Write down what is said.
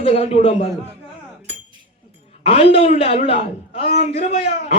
கழட்டி விடுவான் பாருங்க. ஆண்டவனுடைய அருளால். ஆம், கிருபையா.